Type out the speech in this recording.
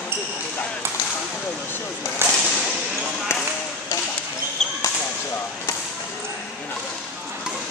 这个有嗅觉的话，单打球。是啊。有哪个？